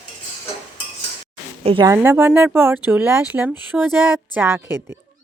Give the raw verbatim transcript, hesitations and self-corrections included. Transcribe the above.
রান্না বান্নার পর চলে আসলাম সোজা চা খেতে।